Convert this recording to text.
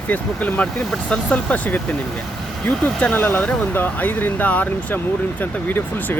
ಫೇಸ್ಬುಕ್ಕಲ್ಲಿ ಮಾಡ್ತೀನಿ, ಬಟ್ ಸ್ವಲ್ಪ ಸ್ವಲ್ಪ ಸಿಗುತ್ತೆ ನಿಮಗೆ. ಯೂಟ್ಯೂಬ್ ಚಾನಲಲ್ಲಾದರೆ ಒಂದು 5ರಿಂದ 6 ನಿಮಿಷ, 3 ನಿಮಿಷ ಅಂತ ವೀಡಿಯೋ ಫುಲ್ ಸಿಗುತ್ತೆ.